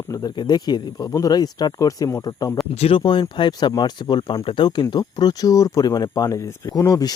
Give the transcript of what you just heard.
আপনাদেরকে দেখিয়ে দিব। বন্ধুরা, স্টার্ট করছি মোটরটা আমরা। 0.5 সাবমার্সিবল পাম্পটাতেও কিন্তু প্রচুর পরিমাণে পানির স্পিড, কোনো।